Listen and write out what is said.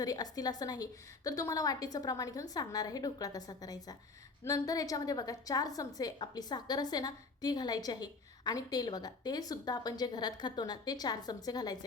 घरी असतील असं नाही, तर तुम्हाला वाटीचं प्रमाण घेऊन सांगणार आहे ढोकळा कसा करायचा. नंतर याच्यामध्ये बघा 4 चमचे आपली साखर असते ना ती घालायची आहे आणि तेल बघा, तेलसुद्धा आपण जे घरात खातो ना ते 4 चमचे घालायचे.